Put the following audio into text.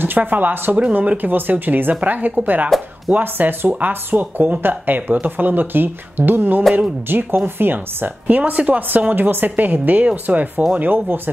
A gente vai falar sobre o número que você utiliza para recuperar o acesso à sua conta Apple. Eu tô falando aqui do número de confiança. Em uma situação onde você perdeu o seu iPhone ou você